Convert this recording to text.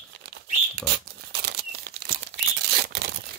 But.